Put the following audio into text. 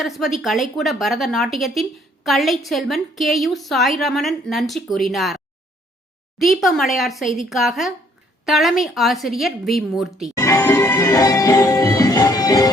சரஸ்வதி கலைக்கூட பரதநாட்டியத்தின் கல்லை Selvan KU Sairamanan நன்றி கூறினார். தீபமலையார் செய்திக்காக தலைமை ஆசிரியர் வி. மூர்த்தி.